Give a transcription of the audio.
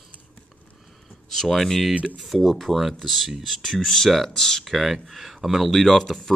So I need 4 parentheses, 2 sets, okay? I'm going to lead off the